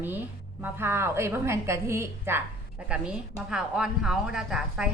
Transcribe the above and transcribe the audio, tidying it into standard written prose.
มีมะพร้าว เอ้ย บ่แม่น กะทิจ้ะ แล้วก็มีมะพร้าวอ่อนเฮานะจ้ะ ใส่